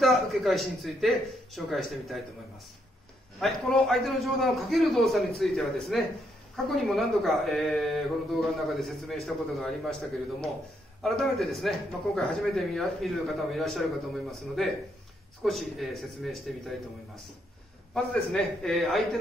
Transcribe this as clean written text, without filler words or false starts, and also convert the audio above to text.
た受け返しについて紹介してみたいと思います。はい、この相手の上段をかける動作についてはですね、過去にも何度か、この動画の中で説明したことがありましたけれども、改めてですね、今回初めて見る方もいらっしゃるかと思いますので、少し説明してみたいと思います。まずですね、相手